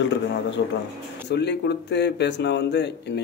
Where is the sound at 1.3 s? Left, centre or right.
Left.